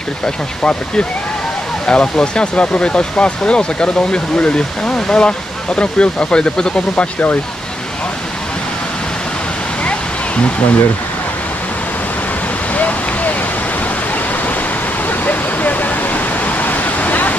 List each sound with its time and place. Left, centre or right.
0.6 s speech: left
9.8 s waterfall: left
12.7 s a sound: left
15.0 s vehicle: left